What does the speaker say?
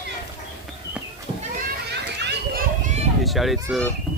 हे शाळेचं.